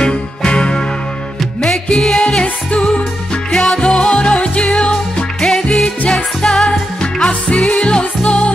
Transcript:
Me quieres tú, te adoro yo, qué dicha estar así los dos.